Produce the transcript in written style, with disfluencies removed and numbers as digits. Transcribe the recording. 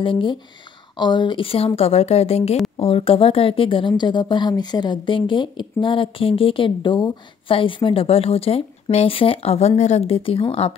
लेंगे और इसे हम कवर कर देंगे और कवर करके गर्म जगह पर हम इसे रख देंगे। इतना रखेंगे कि डो साइज़ में डबल हो जाए। मैं इसे ओवन में रख देती हूँ। आप।